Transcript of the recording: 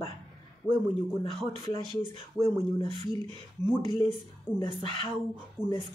We mwenye uko na hot flashes, we mwenye una feel moodless, unasahau, unasikia.